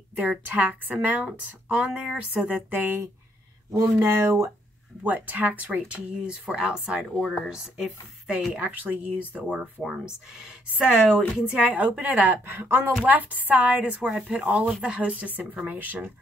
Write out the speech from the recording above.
Their tax amount on there so that they will know what tax rate to use for outside orders if they actually use the order forms. So you can see I open it up. On the left side is where I put all of the hostess information.